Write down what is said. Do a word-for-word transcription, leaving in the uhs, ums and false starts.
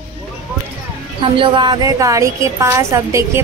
हम लोग आ गए गाड़ी के पास। अब देखिए।